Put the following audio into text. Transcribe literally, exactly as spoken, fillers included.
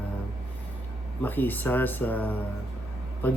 Makiisa sa.